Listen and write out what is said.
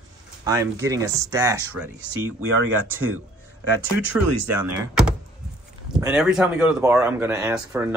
I'm getting a stash ready. See, we already got two. I got two Trulies down there. And every time we go to the bar, I'm gonna ask for